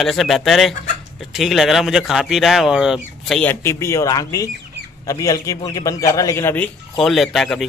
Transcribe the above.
पहले से बेहतर है, ठीक लग रहा है मुझे, खा पी रहा है और सही एक्टिव भी है, और आँख भी अभी हल्की फुल्की बंद कर रहा है, लेकिन अभी खोल लेता है कभी।